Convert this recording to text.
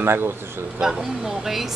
نگفته شده تا حالا. و اون موقعی.